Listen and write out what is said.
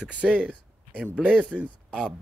Success and blessings are.